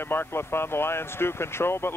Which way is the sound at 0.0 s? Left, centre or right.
Left.